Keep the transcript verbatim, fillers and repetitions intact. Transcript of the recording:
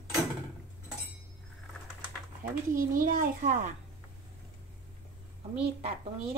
ใช้วิธีนี้ได้ค่ะ เอามีดตัดตรงนี้